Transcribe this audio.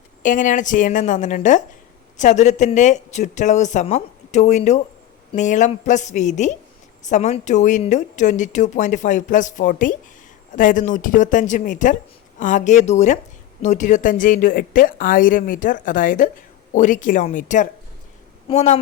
എങ്ങനെയാണ് ചെയ്യേണ്ടതെന്ന് തന്നിട്ടുണ്ട്. ചതുരത്തിന്റെ ചുറ്റളവ് സമം 2 ഇൻറ്റു നീളം പ്ലസ് വീതി സമം 2 into 22.5 plus 40, അതായത് 125 മീറ്റർ. ആകെ ദൂരം 125 ഇൻറ്റു 8, 1000 മീറ്റർ, അതായത് 1 കിലോമീറ്റർ. മൂന്നാമത്തെ.